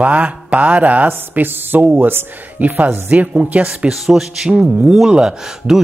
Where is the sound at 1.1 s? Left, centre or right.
Right.